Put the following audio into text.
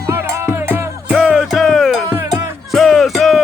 สู้สู้ สู้สู้.